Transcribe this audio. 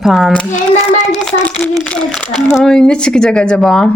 Kapağını. Yerinden bence saç gibi bir şey çıkar. Ay, ne çıkacak acaba?